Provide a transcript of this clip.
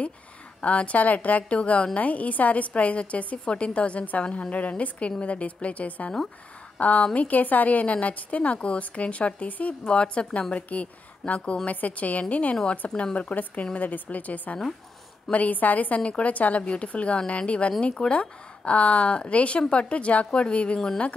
చాలా అట్రాక్టివ్గా ఉన్నాయి. ఈ శారీస్ ప్రైస్ వచ్చేసి 14,700 అండి. స్క్రీన్ మీద డిస్ప్లే చేశాను. మీకు ఏ శారీ అయినా నచ్చితే నాకు స్క్రీన్ షాట్ తీసి వాట్సాప్ నెంబర్కి నాకు మెసేజ్ చేయండి. నేను వాట్సాప్ నెంబర్ కూడా స్క్రీన్ మీద డిస్ప్లే చేశాను. మరి ఈ శారీస్ అన్నీ కూడా చాలా బ్యూటిఫుల్గా ఉన్నాయండి. ఇవన్నీ కూడా రేషం పట్టు జాక్వర్డ్ వీవింగ్ ఉన్న.